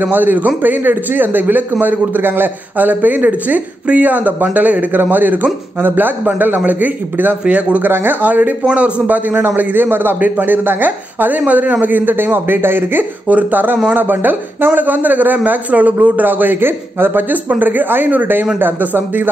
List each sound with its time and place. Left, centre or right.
0.0 s a man's voice: right
7.9 s speech: right
8.2 s a man's voice: right
13.3 s a man's voice: right
17.5 s a man's voice: right